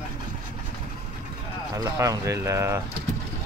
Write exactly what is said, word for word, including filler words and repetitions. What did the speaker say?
Alhamdulillah.